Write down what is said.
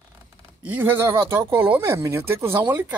E o reservatório colou mesmo, menino. Tem que usar um alicate.